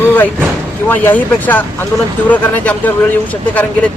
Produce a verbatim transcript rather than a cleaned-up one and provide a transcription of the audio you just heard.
राहील किंवा याहीपेक्षा आंदोलन तीव्र करण्याची आमच्यावर वेळ येऊ शकते, कारण गेले.